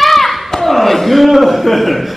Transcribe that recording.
Oh, good.